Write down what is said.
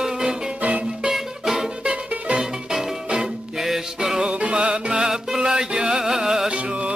Και στρώμα να πλαγιάσω.